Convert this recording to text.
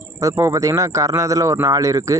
அது போக பார்த்தீங்கன்னா கர்ணத்தில் ஒரு 4 இருக்குது.